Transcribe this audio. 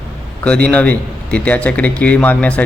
कधी नव्हे ते त्याच्याकडे केळी मागण्यासाठी.